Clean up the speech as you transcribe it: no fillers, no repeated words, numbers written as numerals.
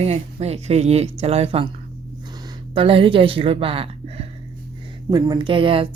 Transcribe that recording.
ไงไม่คืออย่างนี้จะเล่าให้ฟัง ตอนแรกที่แกขี่รถมา เหมือนแกจะ